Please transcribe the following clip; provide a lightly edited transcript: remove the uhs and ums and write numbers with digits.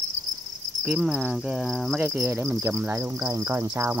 Kiếm mấy cái kia để mình chùm lại luôn coi coi làm sao.